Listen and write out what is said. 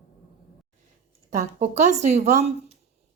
Так, показую вам.